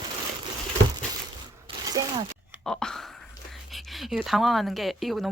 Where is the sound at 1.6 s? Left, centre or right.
Centre.